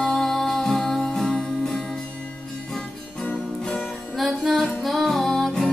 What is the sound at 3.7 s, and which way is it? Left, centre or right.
Music, centre.